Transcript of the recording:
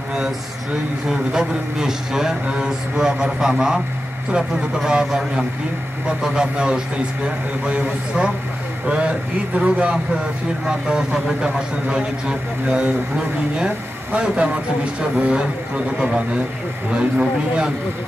Czyli w Dobrym Mieście była Warfama, która produkowała warmianki, bo to dawne olsztyńskie województwo. I druga firma to fabryka maszyn rolniczych w Lublinie. No i tam oczywiście były produkowane lublinianki.